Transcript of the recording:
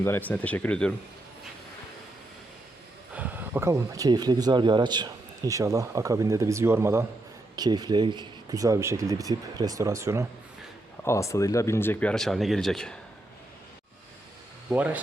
Hepsine teşekkür ediyorum. Bakalım, keyifli, güzel bir araç. İnşallah akabinde de bizi yormadan keyifli, güzel bir şekilde bitip restorasyonu ağız tadıyla bilinecek bir araç haline gelecek. Bu araç.